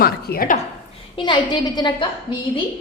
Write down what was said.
Mark ചെയ്യുക കേട്ടോ. ഈ നൈറ്റി ബിത്തിനൊക്കെ വീതി